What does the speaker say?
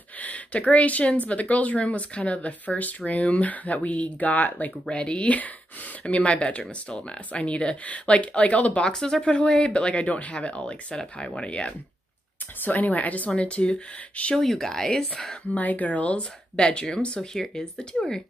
decorations, but the girls' room was kind of the first room that we got like ready. I mean, my bedroom is still a mess. I need to like all the boxes are put away, but like I don't have it all like set up how I want it yet. So anyway, I just wanted to show you guys my girls' bedroom. So here is the tour.